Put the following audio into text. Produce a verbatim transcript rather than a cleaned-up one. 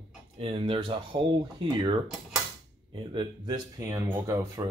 And there's a hole here that this pin will go through.